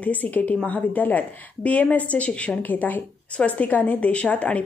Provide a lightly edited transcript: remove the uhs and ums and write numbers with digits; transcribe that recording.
येथे CKT महाविद्यालयात BMSचे शिक्षण घेत आहे. स्वस्तिकाने देशात आणि